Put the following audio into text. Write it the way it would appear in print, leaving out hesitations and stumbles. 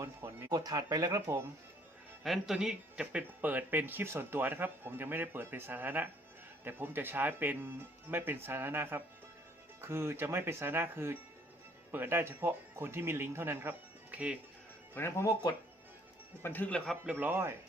ผลกดถัดไปแล้วครับผม ดังนั้นตัวนี้จะเป็นเปิดเป็นคลิปส่วนตัวนะครับ ผมจะไม่ได้เปิดเป็นสาธารณะ แต่ผมจะใช้เป็นไม่เป็นสาธารณะครับ คือจะไม่เป็นสาธารณะคือ เปิดได้เฉพาะคนที่มีลิงก์เท่านั้นครับ โอเค เพราะฉะนั้นผมก็กด บันทึกแล้วครับ เรียบร้อย